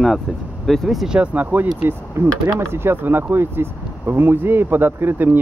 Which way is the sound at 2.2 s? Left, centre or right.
Right.